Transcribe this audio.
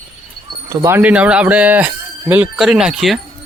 તો બાંડીને હમણાં આપણે મિલ્ક કરી નાખીએ.